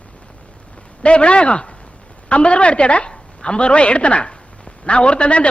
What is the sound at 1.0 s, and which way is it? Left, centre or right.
A man's voice, left.